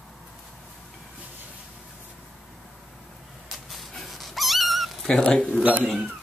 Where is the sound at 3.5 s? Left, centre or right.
Centre.